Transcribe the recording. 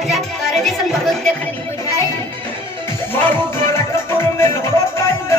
जा, तोरे जैसन बहुत देखनी बुझाई। मऊ गोरखपुर में हो गइल।